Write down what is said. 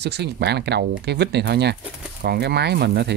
Xuất xứ Nhật Bản là cái đầu cái vít này thôi nha. Còn cái máy mình thì.